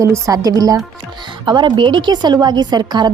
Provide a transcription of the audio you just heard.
ಸಾಧ್ಯವಿಲ್ಲ. ಅವರ ಬೇಡಿಕೆ ಸಲುವಾಗಿ ಸರ್ಕಾರದ.